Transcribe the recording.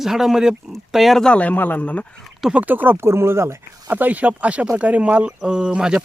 झाडामध्ये तयार झाला आहे मालांना ना, तो फक्त क्रॉप कवरमुळे झाला आहे. आता अशा प्रकारे माल माझ्या.